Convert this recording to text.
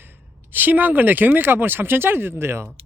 심한 걸 내 경매가 보니 3천짜리 던데요.